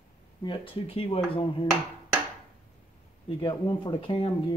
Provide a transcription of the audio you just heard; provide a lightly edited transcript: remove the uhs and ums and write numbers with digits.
We got two keyways on here. You got one for the cam gear.